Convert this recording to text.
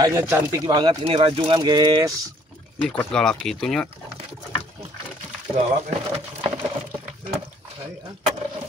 Hanya cantik banget ini rajungan, guys. Ini kuat galak itunya. Galak ya.